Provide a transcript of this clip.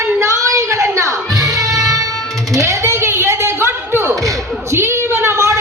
ನಾಯಿಗಳನ್ನ ಎದೆಗೆ ಎದೆಗೊಟ್ಟು ಜೀವನ.